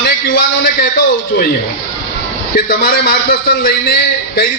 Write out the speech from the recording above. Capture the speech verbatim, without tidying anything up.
અનેક યુવાનોને કહેતો હોઉં છું અહીંયા કે તમારે માર્ગદર્શન લઈને કઈ.